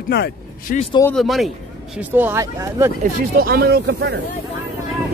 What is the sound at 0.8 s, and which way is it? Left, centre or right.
Speech, centre.